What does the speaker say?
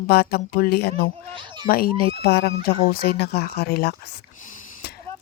Batang puli ano, mainit parang jacuzzi, nakaka-relax.